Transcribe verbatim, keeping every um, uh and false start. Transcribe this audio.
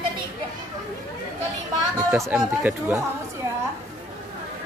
Ketiga, kelima, Midas M tiga puluh dua. Ya.